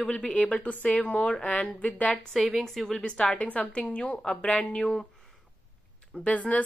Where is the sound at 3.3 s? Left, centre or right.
Left.